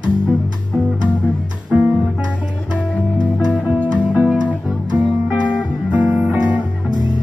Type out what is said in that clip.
(no speech)